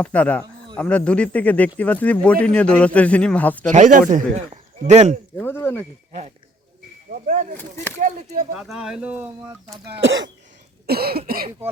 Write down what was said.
আপনারা, আমরা দূরের থেকে দেখতে পাচ্ছি যে বটি নিয়ে দৌড়াচ্ছে যিনি মাছটা সাইজ আছে দেন। দাদা হলো আমার দাদা।